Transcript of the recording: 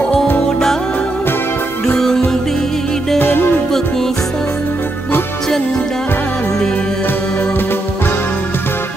Khổ đau, đường đi đến vực sâu, bước chân đã liều.